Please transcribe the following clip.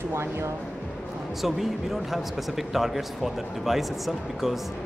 To 1 year? So we don't have specific targets for the device itself because